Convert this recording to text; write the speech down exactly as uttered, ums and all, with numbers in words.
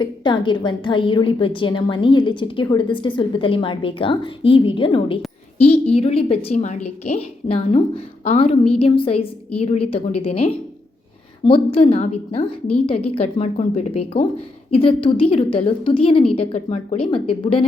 Perfect ಆಗಿರುವಂಥ ಈರುಳ್ಳಿ ಬಜ್ಜಿಯನ್ನು ಮನೆಯಲ್ಲಿ ಚಿಟಿಕೆ ಹೊಡೆದಷ್ಟೇ ಸುಲಭದಲ್ಲಿ ಮಾಡಬೇಕಾ? ಈ ವಿಡಿಯೋ ನೋಡಿ. ಈ ಈರುಳ್ಳಿ ಬಜ್ಜಿ ಮಾಡಲಿಕ್ಕೆ ನಾನು ಆರು ಮೀಡಿಯಮ್ ಸೈಜ್ ಈರುಳ್ಳಿ ತಗೊಂಡಿದ್ದೇನೆ. ಮೊದಲು ನಾವಿದನ್ನ ನೀಟಾಗಿ ಕಟ್ ಮಾಡ್ಕೊಂಡು ಬಿಡಬೇಕು. ಇದರ ತುದಿ ಇರುತ್ತಲ್ಲೋ, ತುದಿಯನ್ನು ನೀಟಾಗಿ ಕಟ್ ಮಾಡ್ಕೊಳ್ಳಿ ಮತ್ತು ಬುಡನ.